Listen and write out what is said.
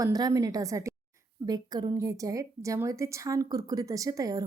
15 मिनिटासाठी बेक करून घ्यायचे आहेत, ज्यामुळे ते छान कुरकुरीत असे तयार.